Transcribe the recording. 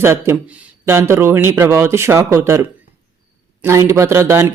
సత్యం. దాంతో రోహిణి, ప్రభావతి షాక్ అవుతారు. నా ఇంటి పత్రాలు దానికి.